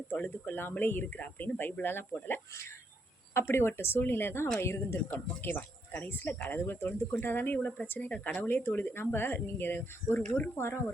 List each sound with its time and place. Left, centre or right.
0.1 s speech: left
5.4 s speech: left